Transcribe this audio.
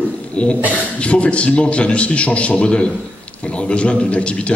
Il faut effectivement que l'industrie change son modèle. On a besoin d'une activité.